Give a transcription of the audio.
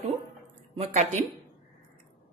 মই কাটিম।